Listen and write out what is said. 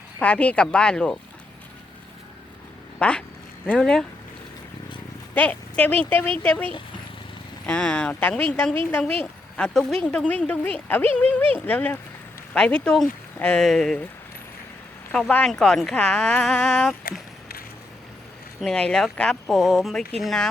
พาพี่กลับบ้านลูก ไปเร็วเร็ว เตะเตะวิ่งเตะวิ่งเตะวิ่ง อ้าวตังวิ่งตังวิ่งตังวิ่งเอาตุงวิ่งตุงวิ่งตุงวิ่งเอาวิ่งวิ่งวิ่งเร็วเร็ว ไปพี่ตุงเออ เข้าบ้านก่อนครับ เหนื่อยแล้วครับผมไปกินน้ำ